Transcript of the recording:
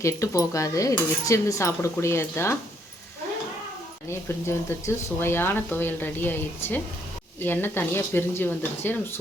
கெட்டு போகாது. இது வச்சிருந்து சாப்பிடக்கூடியது தான். தனியாக பிரிஞ்சு வந்துருச்சு. சுவையான துவையல் ரெடி ஆயிடுச்சு. எண்ணெய் தனியாக பிரிஞ்சு வந்துருச்சு. நம்ம.